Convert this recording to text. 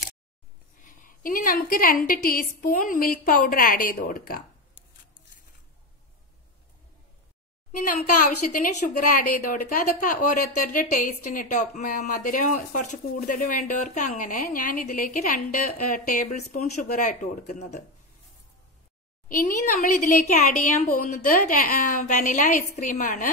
ഇനി നമുക്ക് 2 teaspoon milk powder add ചെയ്ത് കൊടുക്കാം. ഇനി നമുക്ക് ആവശ്യത്തിന് ഷുഗർ ആഡ് ചെയ്ത് കൊടുക്കാം. അതൊക്കെ ഓരോരുത്തരുടെ ടേസ്റ്റിന് കേട്ടോ. മധുരം കുറച്ച് കൂടുതൽ വേണ്ടവർക്ക് അങ്ങനെ. ഞാൻ ഇതിലേക്ക് 2 table spoon sugar ആയിട്ട് കൊടുക്കുന്നത്. ഇനി നമ്മൾ ഇതിലേക്ക് ആഡ് ചെയ്യാൻ പോകുന്നത് വനില ഐസ്ക്രീമാണ്.